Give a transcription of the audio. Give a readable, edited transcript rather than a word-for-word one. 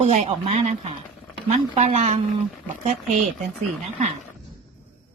ปื่อยออกมานะคะ มันฝรั่งบักเขือเทศจังซี่นะคะ